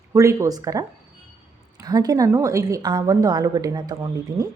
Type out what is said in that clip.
ಹುಳಿಗೋಸ್ಕರ. ಹಾಗೆ ನಾನು ಇಲ್ಲಿ ಆ ಒಂದು ಆಲೂಗಡ್ಡೆನ ತೊಗೊಂಡಿದ್ದೀನಿ.